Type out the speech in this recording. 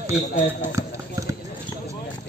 8.